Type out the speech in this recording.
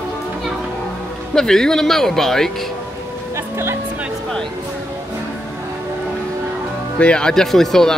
Matthew, are you on a motorbike? That's Colette's motorbike. But yeah, I definitely thought that